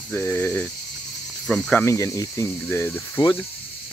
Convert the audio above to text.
From coming and eating the food.